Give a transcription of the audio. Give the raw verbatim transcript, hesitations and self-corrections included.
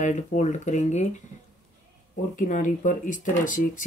Side fold करेंगे और किनारी पर इस तरह से एक।